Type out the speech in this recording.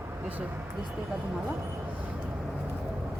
दिसते का तुम्हाला?